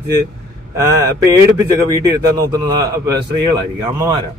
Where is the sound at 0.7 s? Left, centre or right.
Centre.